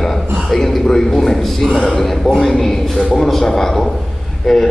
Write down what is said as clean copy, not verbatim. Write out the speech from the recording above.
Έγινε την προηγούμενη, σήμερα, το επόμενο Σαββάτο.